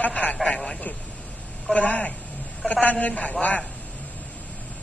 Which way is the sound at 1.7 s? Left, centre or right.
Left.